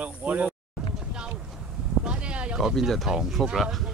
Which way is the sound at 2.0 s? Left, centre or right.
Right.